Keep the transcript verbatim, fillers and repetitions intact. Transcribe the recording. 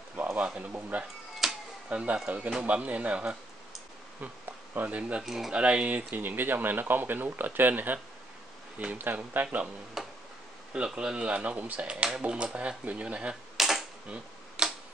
Bỏ vào thì nó bung ra. Chúng ta thử cái nút bấm như thế nào ha. Rồi thì chúng ta, ở đây thì những cái dòng này nó có một cái nút ở trên này ha, thì chúng ta cũng tác động cái lực lên là nó cũng sẽ bung ra thôi ha, ví dụ như này ha. Ừ.